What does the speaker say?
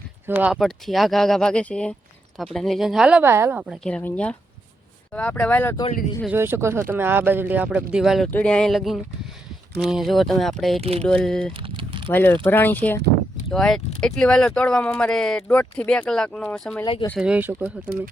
જો આપણથી આગા આગા ભાગે છે, તો આપણે લઈ જઈએ. હાલો ભાઈ, હાલો, આપણે ઘેરા ભાઈ ચાલો. હવે આપણે વાયલો તોડી લીધી છે, જોઈ શકો છો તમે. આ બાજુ આપણે બધી વાયલો તોડી અહીં લગીને. ને જુઓ તમે, આપણે એટલી ડોલ વાયલો ભરાણી છે. તો આ એટલી વાયલો તોડવામાં અમારે 1.5થી 2 કલાકનો સમય લાગ્યો છે, જોઈ શકો છો તમે.